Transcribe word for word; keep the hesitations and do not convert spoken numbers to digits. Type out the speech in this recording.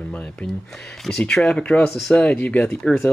In my opinion. You see Trap across the side, you've got the Earth